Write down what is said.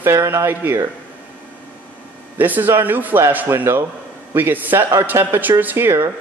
Fahrenheit here. This is our new flash window. We can set our temperatures here.